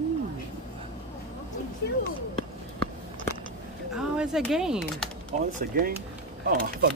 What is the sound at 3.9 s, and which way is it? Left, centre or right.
Speech, centre.